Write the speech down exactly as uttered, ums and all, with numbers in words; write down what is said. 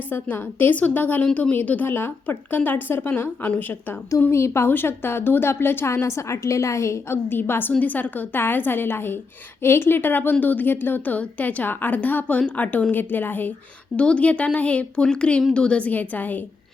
असतात ना, ते सुद्धा घालून तुम्ही दुधाला पटकन दाटसरपणा आणू शकता. तुम्ही पाहू शकता दूध आपलं छान असं आटलेलं आहे, अगदी बासुंदीसारखं तयार झालेलं आहे. एक लिटर आपण दूध घेतलं होतं, त्याच्या अर्धा आपण आटवून घेतलेलं आहे. दूध घेताना हे फुल क्रीम दूधच घ्यायचं आहे.